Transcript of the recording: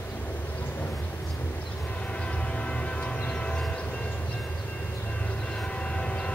(no speech)